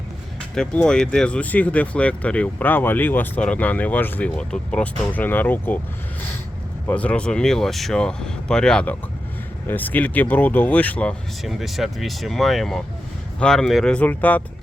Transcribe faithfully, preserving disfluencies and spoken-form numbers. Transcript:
Тепло йде з усіх дефлекторів, права, ліва сторона, неважливо. Тут просто вже на руку зрозуміло, що порядок. Е, Скільки бруду вийшло, сімдесят вісім маємо. Гарний результат.